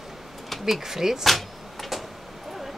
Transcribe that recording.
Big fridge.